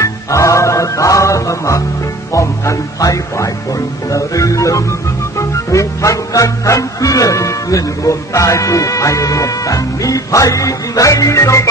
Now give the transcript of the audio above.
อาสาสมัครป้องกันภัยฝ่ายพลเรือน ผูกพันกันทั้งเพื่อนเพื่อนรวมตายสู้ภัยร่วมกันมีภัยที่ไหนเรา